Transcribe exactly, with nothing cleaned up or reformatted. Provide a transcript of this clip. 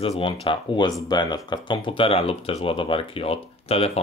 Ze złącza U S B na przykład komputera lub też ładowarki od telefonu.